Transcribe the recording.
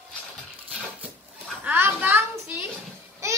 Abang sih.